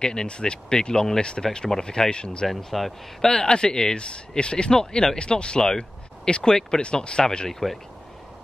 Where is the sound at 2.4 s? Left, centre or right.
Centre.